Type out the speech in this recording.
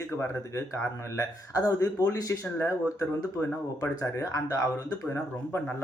வர்றதுக்கு காரணம் இல்லை. அதாவது போலீஸ் ஸ்டேஷன்ல ஒருத்தர் வந்து போயினா ஒப்படைச்சாரு. அந்த அவர் வந்து போயினா ரொம்ப நல்ல.